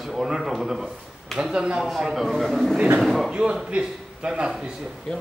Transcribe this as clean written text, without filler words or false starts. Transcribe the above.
Honor ꯇꯧꯒꯗꯕ꯫ Ranjan now, please, you also please join us, please.